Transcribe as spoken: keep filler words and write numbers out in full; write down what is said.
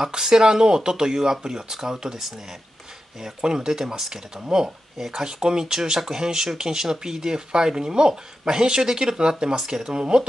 Axcelanote というアプリを使うとですね、えー、ここにも出てますけれども、えー、書き込み、注釈、編集禁止の PDF ファイルにも、まあ、編集できるとなってますけれども、もっと